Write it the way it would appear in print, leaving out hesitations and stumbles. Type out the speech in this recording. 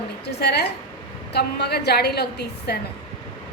చూసారా, కమ్మగా జాడీలోకి తీస్తాను.